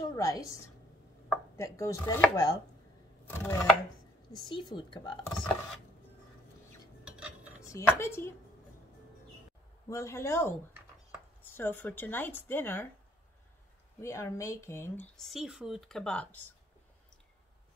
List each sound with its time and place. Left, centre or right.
0.0 s a woman's voice: centre
1.6 s speech: centre
4.5 s a woman's voice: centre
7.1 s cutlery: centre
7.6 s speech: centre
9.8 s speech: centre
14.0 s speech: centre